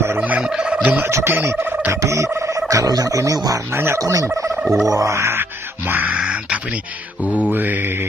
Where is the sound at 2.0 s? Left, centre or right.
Right.